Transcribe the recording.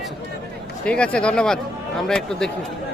ঠিক আছে, ধন্যবাদ। আমরা একটু দেখি।